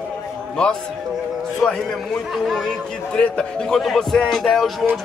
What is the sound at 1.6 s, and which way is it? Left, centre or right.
Speech, centre.